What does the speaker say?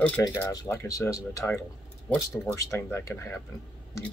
Okay guys, like it says in the title, what's the worst thing that can happen? You